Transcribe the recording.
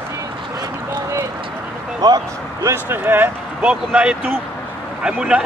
Max, rustig hè. De bal komt naar je toe. Hij moet naar